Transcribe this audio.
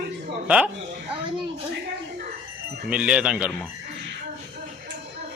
હા, મેં લે તને ઘરમાં.